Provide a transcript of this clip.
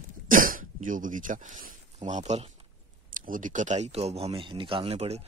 जो बगीचा, वहाँ पर वो दिक्कत आई, तो अब हमें निकालने पड़े।